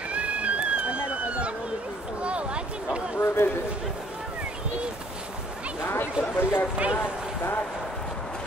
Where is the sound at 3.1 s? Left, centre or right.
Left.